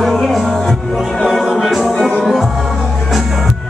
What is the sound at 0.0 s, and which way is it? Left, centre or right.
Music, centre.